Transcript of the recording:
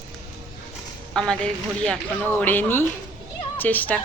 আমাদের ঘুড়ি এখনো ওড়েনি, চেষ্টা।